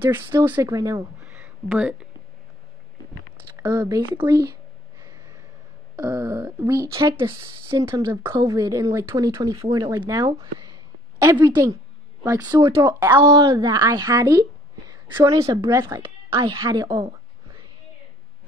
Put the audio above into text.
They're still sick right now. But basically, we checked the symptoms of COVID in like 2024 and like now, everything, like sore throat, all of that, I had it. Shortness of breath, like I had it all.